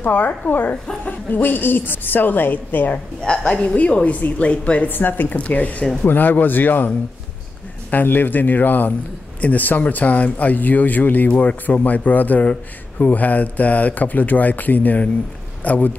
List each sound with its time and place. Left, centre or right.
0.0 s speech: left
3.2 s a woman's voice: centre
4.8 s speech: left
5.4 s speech: left
7.9 s a man's voice: left